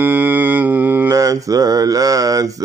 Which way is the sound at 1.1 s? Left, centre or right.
Right.